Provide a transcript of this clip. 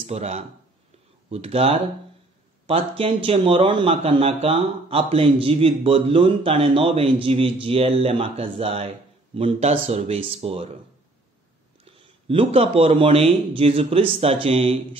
सर्वेस्परा. उद्गार, पातक्यांचें मरण म्हाका नाका, आपलें जिवीत बदलून ताणें नवें जिवीत जियेल्लें म्हाका जाय म्हणटा सर्वेस्पर. लुका पोरमोणे जेजू क्रिस्ताचें.